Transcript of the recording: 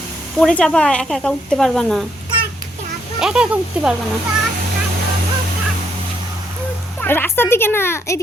পড়ে যাবা, একা একা উঠতে পারবা না, একা একা উঠতে পারবা না। রাস্তার দিকে না, এদিকে।